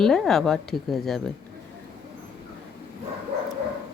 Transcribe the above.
আবার ঠিক হয়ে যাবে।